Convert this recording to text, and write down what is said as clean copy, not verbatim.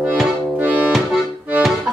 (no speech)